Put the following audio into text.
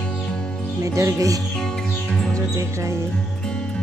मैं डर गई। वो जो देख रहा है ये।